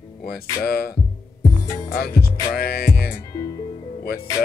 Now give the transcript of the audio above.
What's up? I'm just praying. What's up?